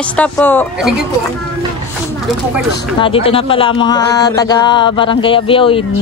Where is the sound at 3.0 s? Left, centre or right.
Centre.